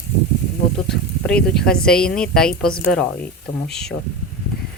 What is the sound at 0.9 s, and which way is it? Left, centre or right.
A woman's voice, centre.